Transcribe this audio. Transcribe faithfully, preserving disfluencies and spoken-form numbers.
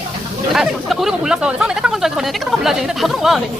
아, 진짜 고르고 골랐어. 처음에 깨끗한 건 줄 알고 저는 깨끗한 거 골라야지. 근데 다 그런 거야. 근데.